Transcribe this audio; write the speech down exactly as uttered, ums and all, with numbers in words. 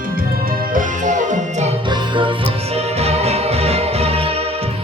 먹자 먹자 먹고 삽시다.